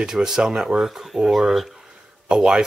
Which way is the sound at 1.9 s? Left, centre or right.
Centre.